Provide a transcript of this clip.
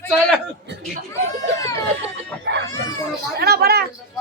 ஏடா போற.